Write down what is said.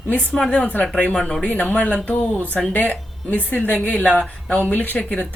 Miss ಮಾಡದೆ ಒಂದ್ಸಲ try ಮಾಡಿ ನೋಡಿ. ನಮ್ಮಲ್ಲಂತೂ ಸಂಡೇ ಮಿಸ್ ಇಲ್ದಂಗೆ ಇಲ್ಲ, ನಾವು ಮಿಲ್ಕ್ ಶೇಕ್ ಇರುತ್ತೆ.